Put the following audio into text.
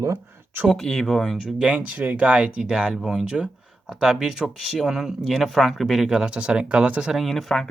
Çok iyi bir oyuncu. Genç ve gayet ideal bir oyuncu. Hatta birçok kişi onun yeni Franck Ribery Galatasaray'ın yeni Franck